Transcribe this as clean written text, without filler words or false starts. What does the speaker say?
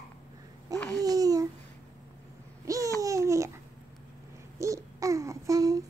哎呀呀呀呀呀！一二三。